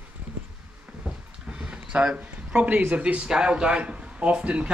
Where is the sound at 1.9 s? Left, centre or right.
Right.